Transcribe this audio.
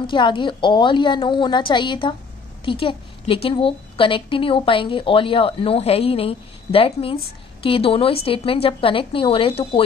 के आगे ऑल या नो होना चाहिए था, ठीक है, लेकिन वो कनेक्ट ही नहीं हो पाएंगे, ऑल या नो है ही नहीं। That means कि दोनों स्टेटमेंट जब कनेक्ट नहीं हो रहे तो कोई।